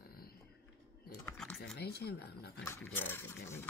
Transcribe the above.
The information, but I'm not gonna do that.